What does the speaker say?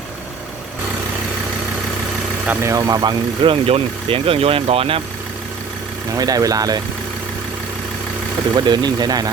ครับนี่เรามาบังเครื่องยนต์เสียงเครื่องยนต์กันก่อนนะครับ ยังไม่ได้เวลาเลย ก็ถือว่าเดินนิ่งใช้ได้นะ